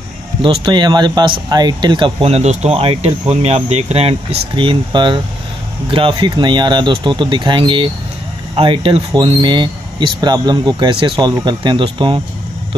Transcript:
दोस्तों ये हमारे पास आईटेल का फ़ोन है। दोस्तों आईटेल फ़ोन में आप देख रहे हैं स्क्रीन पर ग्राफिक नहीं आ रहा है दोस्तों, तो दिखाएंगे आईटेल फ़ोन में इस प्रॉब्लम को कैसे सॉल्व करते हैं दोस्तों। तो।